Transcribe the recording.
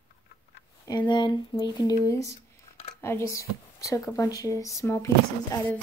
And then what you can do is, I just took a bunch of small pieces out of